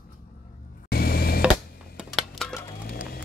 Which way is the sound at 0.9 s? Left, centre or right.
Left.